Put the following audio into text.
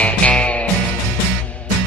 (no speech)